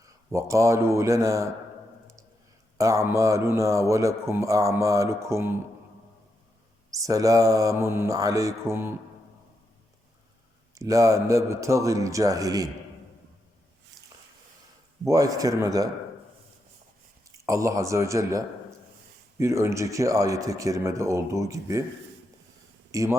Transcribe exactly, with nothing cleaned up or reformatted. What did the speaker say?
وَقَالُوا لَنَا أَعْمَالُنَا وَلَكُمْ أَعْمَالُكُمْ selamun aleykum la nebtagil cahilin. Bu ayet-i kerimede Allah Azze ve Celle bir önceki ayet-i kerimede olduğu gibi iman